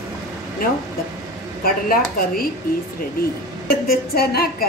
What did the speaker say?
Now the kadala curry is ready. The chana curry.